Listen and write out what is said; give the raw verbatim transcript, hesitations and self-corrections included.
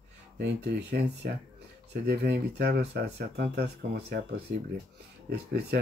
De inteligencia, se debe invitarlos a hacer tantas como sea posible, especialmente.